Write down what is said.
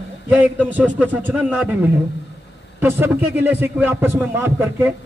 या एकदम से उसको सूचना ना भी मिली हो, तो सबके गिले शिकवे आपस में माफ करके।